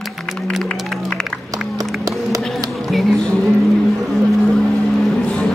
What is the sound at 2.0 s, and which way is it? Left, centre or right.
Run, right.